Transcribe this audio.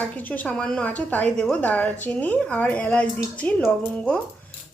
কিছু সামান্য আছে তাই দেবো। দারচিনি আর এলাচ দিচ্ছি, লবঙ্গ।